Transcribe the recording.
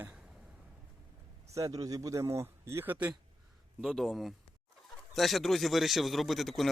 Все, друзі, будемо їхати додому. Це ще, друзі, вирішив зробити таку.